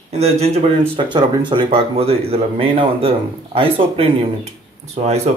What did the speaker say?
இந்த ஜிஞ்சிபரின் ஸ்ட்ரக்சர் அப்படின்னு சொல்லி பார்க்கும்போது இதில் மெயினாக வந்து isoprene unit. So